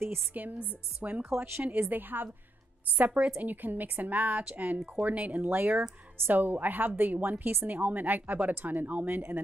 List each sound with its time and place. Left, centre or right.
0.3 s speech: right
3.0 s speech: right